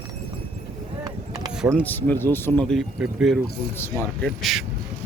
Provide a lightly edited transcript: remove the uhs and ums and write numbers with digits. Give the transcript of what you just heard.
Friends, మీరు చూస్తున్నది Pebbair bulls market.